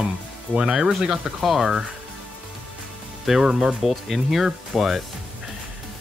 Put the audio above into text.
When I originally got the car, there were more bolts in here, but